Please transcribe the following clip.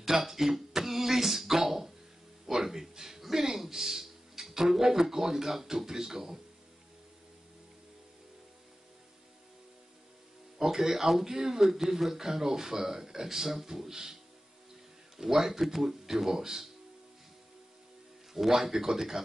That he please God. What do I mean? Meanings to walk with God, you got to please God. Okay, I will give you different kind of examples why people divorce. Why? Because they can.